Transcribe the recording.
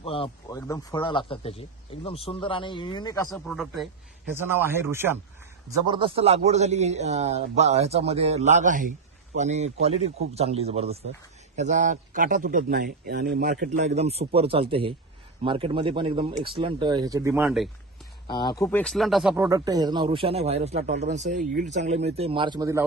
एकदम फळं लागतात त्याची. एकदम सुंदर आणि युनिक असं प्रोडक्ट आहे. ह्याचं नाव आहे रुशान. जबरदस्त लागवड झाली, ह्याच्यामध्ये लाग आहे आणि क्वालिटी खूप चांगली जबरदस्त. ह्याचा काटा तुटत नाही आणि मार्केटला एकदम सुपर चालते हे. मार्केटमध्ये पण एकदम एक्सलंट ह्याचे डिमांड आहे. खूप एक्सलंट असा प्रोडक्ट आहे. ह्याचं नाव रुशान आहे. व्हायरसला टॉलरन्स आहे, यील्ड चांगलं मिळते. मार्चमध्ये.